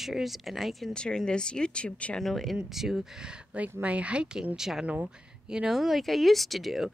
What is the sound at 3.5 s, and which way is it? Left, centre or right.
Speech, right.